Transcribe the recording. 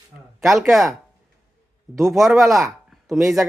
কালকে দুপুরবেলা তুমি এই জায়গায়।